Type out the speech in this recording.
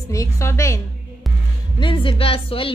Snake ثعبان. ننزل بقى السؤال.